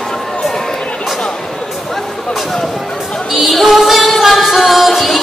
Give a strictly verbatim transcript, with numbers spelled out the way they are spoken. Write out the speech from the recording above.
이효승 선수.